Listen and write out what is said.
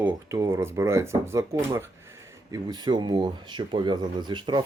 Хто розбирається в законах і в усьому, що пов'язано зі штрафами.